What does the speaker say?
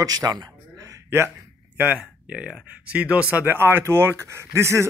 Georgetown. Yeah. See, those are the artwork. This is